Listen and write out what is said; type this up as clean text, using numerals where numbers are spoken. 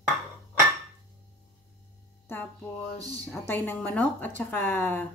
Tapos, atay ng manok at saka